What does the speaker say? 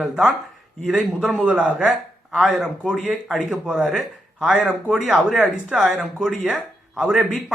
தான் இதை முதல் முதலாக 1000 கோடியை அடிக்க போறாரு. 1000 கோடி அவரே அடிச்சுட்டு 1000 கோடியை அவரே பீட்.